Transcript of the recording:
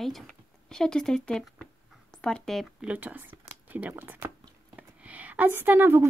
Aici. Și acesta este foarte lucios și drăguț. Acesta n-am făcut.